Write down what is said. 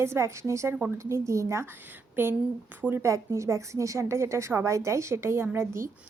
Vaccination কোনোদিনই দিই না, পেনফুল ভ্যাকসিনেশানটা যেটা সবাই দেয় সেটাই আমরা দিই।